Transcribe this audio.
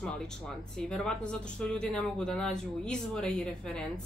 Mali članci. Verovatno zato što ljudi ne mogu da nađu izvore i reference.